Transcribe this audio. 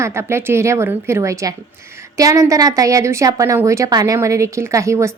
हात आपल्या चेहऱ्यावरून फिरवायचे आहे. त्यानंतर आता या दिवशी आपण आंघोळीच्या पाण्यामध्ये देखील काही वस्तू.